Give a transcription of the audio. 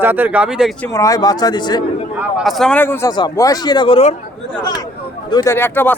জাতের গাভী দেখছি, মনে হয় বাচ্চা দিছে। আসসালামু আলাইকুম চাচা, বয়স কি এটা গরুর? দুই তারিখ একটা বাচ্চা।